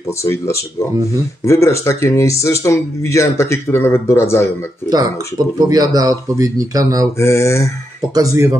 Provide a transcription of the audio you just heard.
Po co i dlaczego. Wybrać takie miejsce, zresztą widziałem takie, które nawet doradzają, na który kanał się podpowiada odpowiedni kanał, pokazuje wam.